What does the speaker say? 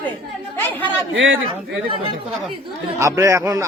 আপনি এখন।